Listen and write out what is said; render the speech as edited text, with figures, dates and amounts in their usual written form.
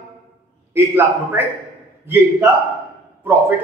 1 लाख रुपए, ये इनका प्रॉफिट।